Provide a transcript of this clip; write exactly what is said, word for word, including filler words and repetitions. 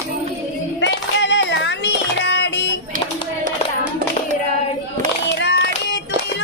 பெண்களெல்லாம் நீராடி நீராடி. துயிலும்.